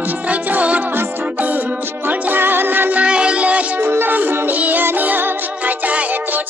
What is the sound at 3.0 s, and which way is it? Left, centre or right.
Music, right.